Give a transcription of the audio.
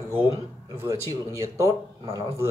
Gốm vừa chịu được nhiệt tốt mà nó vừa.